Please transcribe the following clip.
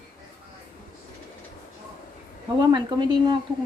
เพราะว่ามันก็ไม่ได้งอกทุก